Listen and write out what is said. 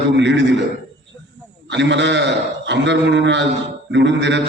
Lead दिलं आणि मला आमदार म्हणून आज निवडून देण्यात.